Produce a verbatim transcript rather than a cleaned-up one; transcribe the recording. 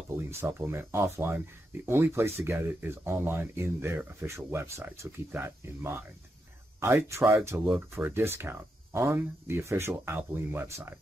Alpilean supplement offline. The only place to get it is online in their official website, so keep that in mind. I tried to look for a discount on the official Alpilean website.